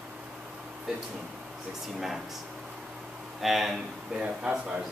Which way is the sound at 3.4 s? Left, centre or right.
Centre.